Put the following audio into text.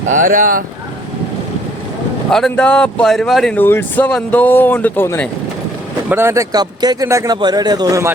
ആരാ അവിടെ എന്താ പരിപാടി ഉണ്ട്? ഉത്സവം എന്തോ ഉണ്ട് തോന്നണേ. ഇവിടെ മറ്റേ കപ്പ് കേക്ക് ഉണ്ടാക്കുന്ന പരിപാടിയാ തോന്നുന്നു.